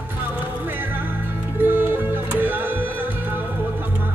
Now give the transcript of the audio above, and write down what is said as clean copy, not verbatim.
เขาไม่รัก เจ้ารักเขาทำไม